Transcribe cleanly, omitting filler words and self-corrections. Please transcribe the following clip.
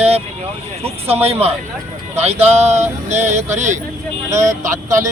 ટૂંક સમયમાં કાયદાને એ કરી અને તાત્કાલિક.